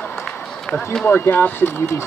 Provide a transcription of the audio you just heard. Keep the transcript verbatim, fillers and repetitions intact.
A few more gaps in the U B C.